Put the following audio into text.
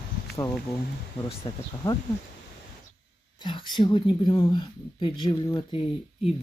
Слава Богу, росте така гарна. Так, сьогодні будемо підживлювати і.